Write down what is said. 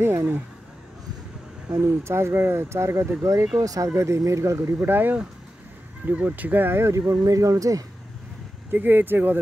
अनि 4 गते गरेको, 7 गते मेडिकलको रिपोर्ट आयो। रिपोर्ट ठिकै आयो। रिपोर्ट मेडिकलमा चाहिँ के के चेक गर्दो।